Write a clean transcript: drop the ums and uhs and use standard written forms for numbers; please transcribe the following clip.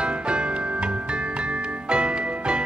(no speech)